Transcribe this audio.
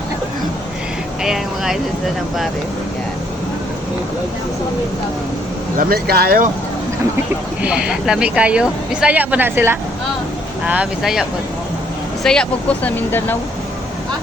Ayan mga isda ng Paris. Yan. Lami kayo. Lami kayo. Bisaya pa na sila? Ah, Bisaya po. Bisaya po ko sa Mindanao.